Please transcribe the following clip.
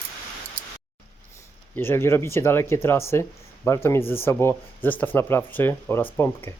Jeżeli robicie dalekie trasy, warto mieć ze sobą zestaw naprawczy oraz pompkę.